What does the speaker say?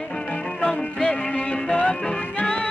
Τον ψεύτικο.